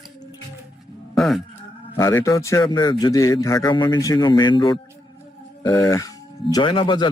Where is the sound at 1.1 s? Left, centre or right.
Centre.